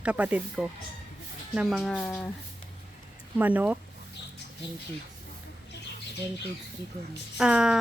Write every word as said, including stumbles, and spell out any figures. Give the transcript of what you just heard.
Kapatid ko na mga manok. Heritage. Heritage chicken. Ah,